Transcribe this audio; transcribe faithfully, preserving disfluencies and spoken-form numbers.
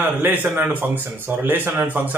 Relation and function. So relation and function.